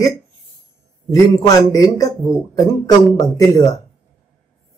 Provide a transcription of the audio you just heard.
Biết liên quan đến các vụ tấn công bằng tên lửa.